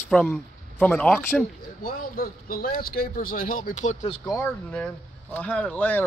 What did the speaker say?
From an auction? Well, the landscapers that helped me put this garden in, I had it laying.